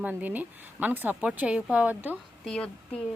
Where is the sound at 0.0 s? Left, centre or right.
Right.